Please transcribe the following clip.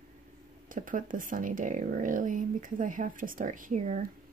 to put the sunny day, really, because I have to start here.